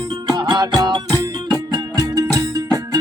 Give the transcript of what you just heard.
তারা।